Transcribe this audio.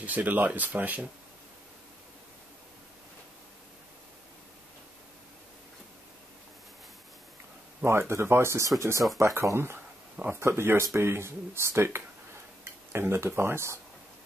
You see the light is flashing. Right, the device is switching itself back on. I've put the USB stick in the device.